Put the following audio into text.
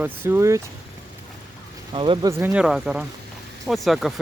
Працюють, але без генератора. Оця кафе.